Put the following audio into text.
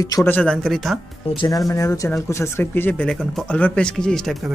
एक छोटा सा जानकारी था। तो चैनल में नए हो तो चैनल को सब्सक्राइब कीजिए, बेल आइकन को ऑल पर प्रेस कीजिए इस टाइप का।